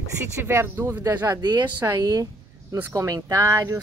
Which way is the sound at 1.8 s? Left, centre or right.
Right.